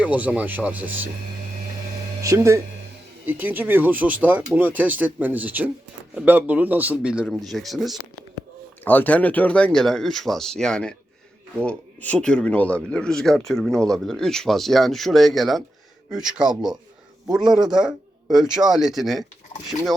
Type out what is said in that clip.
O zaman şarj etsin. Şimdi ikinci bir hususta bunu test etmeniz için ben bunu nasıl bilirim diyeceksiniz. Alternatörden gelen 3 faz, yani bu su türbini olabilir, rüzgar türbini olabilir. 3 faz, yani şuraya gelen 3 kablo. Buralara da ölçü aletini şimdi.